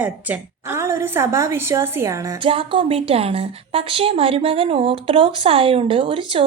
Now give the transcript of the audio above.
അച്ഛൻ. ആളൊരു സഭാവിശ്വാസിയാണ്, ജാക്കോബിറ്റ് ആണ്. പക്ഷേ മരുമകൻ ഓർത്തഡോക്സ് ആയതുകൊണ്ട് ഒരു